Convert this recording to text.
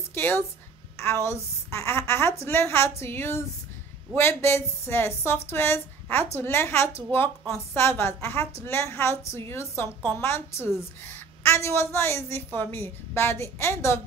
Skills. I had to learn how to use web-based softwares. I had to learn how to work on servers. I had to learn how to use some command tools, and it was not easy for me. But at the end of